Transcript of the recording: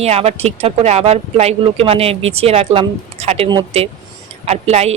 আবার ঠিকঠাক করে আবার প্লাইগুলোকে মানে বিছিয়ে রাখলাম খাটের মধ্যে। আর প্লাই।